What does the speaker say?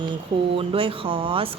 คูณด้วย cos